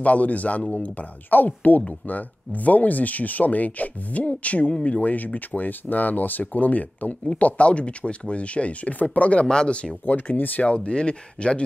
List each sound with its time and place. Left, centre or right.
0.0 s speech: left
10.3 s speech: left
10.6 s speech: left